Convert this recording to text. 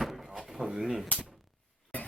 왜 이렇게 아파 눈이.